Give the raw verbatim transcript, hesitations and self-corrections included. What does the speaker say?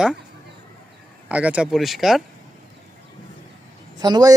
আগাছা পরিষ্কার। সানু ভাই।